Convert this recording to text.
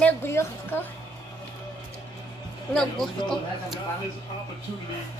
Negros ko. Negros ko. Got his opportunity.